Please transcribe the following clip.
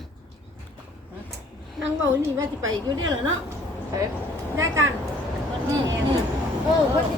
นั่งเบานี่ว่าสิไปอยู่เนี่ยเหรอเนาะ เอ๊ะ ได้กัน เออเพิ่น